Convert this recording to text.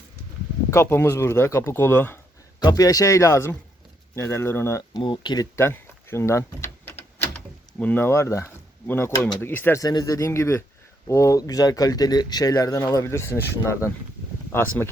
Kapımız burada. Kapı kolu. Kapıya şey lazım. Ne derler ona, bu kilitten. Şundan. Bunda var da buna koymadık. İsterseniz dediğim gibi o güzel kaliteli şeylerden alabilirsiniz, şunlardan. Asma.